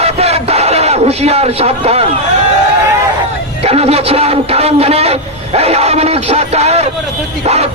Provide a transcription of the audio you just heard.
দালালেরা হুঁশিয়ার সাবধান। কেন দিয়েছিলাম? কারণ জানে এই আওয়ামী লীগ সরকার ভারত।